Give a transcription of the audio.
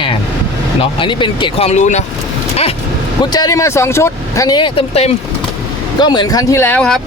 เนาะอันนี้เป็นเกร็ดความรู้เนาะอ่ะกุญแจได้มา 2 ชุดคันนี้เต็มๆ ก็เหมือนคันที่แล้วครับ